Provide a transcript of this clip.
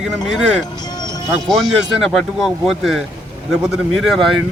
మీరే నాకు ఫోన్ చేస్తే నేను పట్టుకోకపోతే రేపొద్దున మీరే రాయండి.